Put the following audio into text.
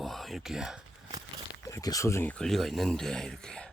이렇게 수중이 걸리가 있는데 이렇게.